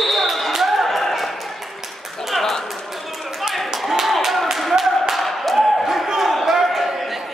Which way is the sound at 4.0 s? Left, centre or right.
Centre.